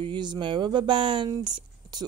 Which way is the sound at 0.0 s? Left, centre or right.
Centre.